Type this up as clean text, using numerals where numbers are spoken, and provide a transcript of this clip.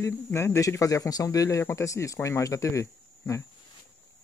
Ele, né, deixa de fazer a função dele, aí acontece isso com a imagem da TV, né?